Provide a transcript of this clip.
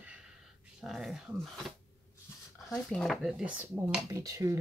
So I'm hoping that this will not be too